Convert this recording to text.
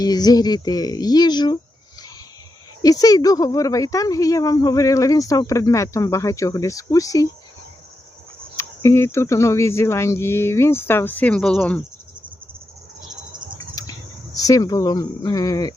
Зігріти їжу. І цей договор Вайтанги, я вам говорила, він став предметом багатьох дискусій. І тут, у Новій Зеландії, він став символом.